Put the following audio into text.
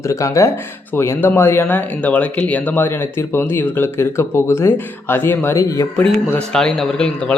இருக்காங்க. ஸோ எந்த மாதிரியான இந்த வழக்கில் எந்த மாதிரியான தீர்ப்பு வந்து இவர்களுக்கு இருக்க போகுது, அதே மாதிரி எப்படி முதல் ஸ்டாலின் அவர்கள் இந்த